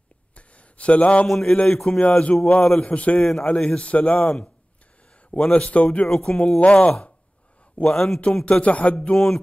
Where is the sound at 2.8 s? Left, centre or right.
Left.